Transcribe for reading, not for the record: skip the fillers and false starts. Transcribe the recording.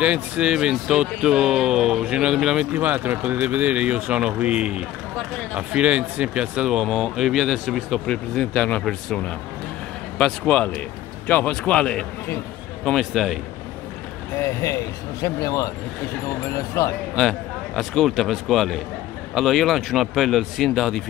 Firenze, 28 gennaio 2024, come potete vedere io sono qui a Firenze, in Piazza Duomo, e vi adesso vi sto per presentare una persona, Pasquale. Ciao Pasquale! Sì. Come stai? Sono sempre male, perché ci devo per la strada. Ascolta Pasquale, allora io lancio un appello al sindaco di